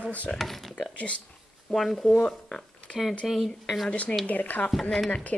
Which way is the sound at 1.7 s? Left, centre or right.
Centre.